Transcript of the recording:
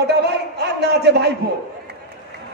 ভাই আর না আছে ভাইপো।